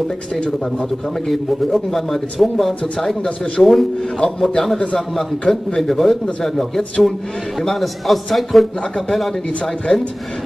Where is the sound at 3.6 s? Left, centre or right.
Centre.